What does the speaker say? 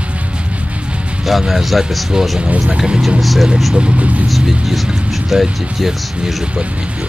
Данная запись выложена в ознакомительных целях. Чтобы купить себе диск, читайте текст ниже под видео.